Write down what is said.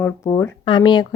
আমি এখন।